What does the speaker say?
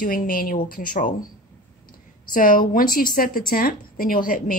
Doing manual control. So once you've set the temp, then you'll hit